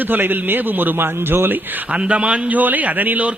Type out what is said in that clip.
தொலைவில் மேவும் ஒரு மாஞ்சோலை, அந்த மாஞ்சோலை அதனிலோர்.